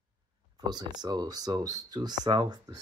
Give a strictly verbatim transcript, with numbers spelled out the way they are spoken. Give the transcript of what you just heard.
Unfortunately, it's so, so too south to